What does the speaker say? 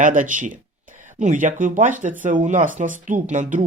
Глядачі. Ну, як ви бачите, це у нас наступна друга.